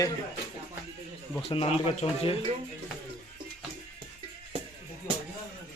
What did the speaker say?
বক্সের নাম দেখা চলছে।